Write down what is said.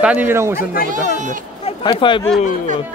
따님이랑 오셨나 보다. 네. 하이파이브.